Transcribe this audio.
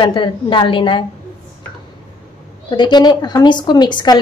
डाल लेना है। तो देखिए हम इसको मिक्स कर।